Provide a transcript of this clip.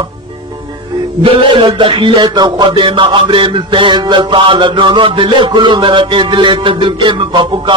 Dilê li dexîlê te Xwedê me emrê min 13 sal e lolo dilê kul û mereqê dilê te dilkê min papuka.